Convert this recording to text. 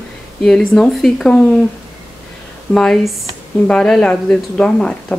E eles não ficam mais embaralhados dentro do armário, tá